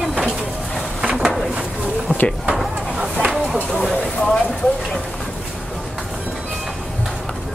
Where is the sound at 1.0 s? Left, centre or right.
Centre.